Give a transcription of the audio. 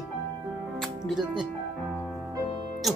Gitu.